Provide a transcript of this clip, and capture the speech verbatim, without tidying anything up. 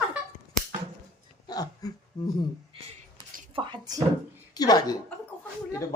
কি বাজে। কি বাজে? আমি কখন বললাম? এটা।